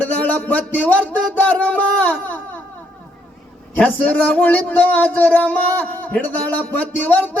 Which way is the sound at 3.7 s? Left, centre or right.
Left.